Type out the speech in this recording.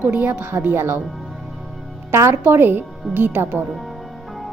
করিয়া ভাবিয়া লও, তারপরে গীতা পড়ো।